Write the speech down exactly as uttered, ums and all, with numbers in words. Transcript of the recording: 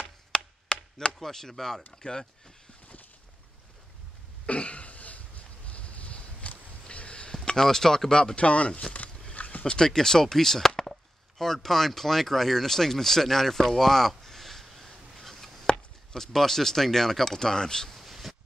No question about it, okay? Now let's talk about batoning. Let's take this old piece of hard pine plank right here, and this thing's been sitting out here for a while. Let's bust this thing down a couple times.